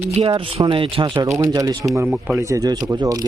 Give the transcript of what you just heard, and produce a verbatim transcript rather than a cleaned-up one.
અગિયારસો ને છાસઠ, ઓગણચાલીસ નંબર મગફળી છે, જોઈ શકો છો.